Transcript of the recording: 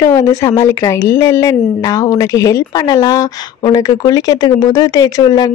வந்து சமாளிக்கிறான். இல்லை இல்லை நான் உனக்கு ஹெல்ப் பண்ணலாம், உனக்கு குளிக்கிறதுக்கு முதுகு தேய்ச்சி விடலான்னு.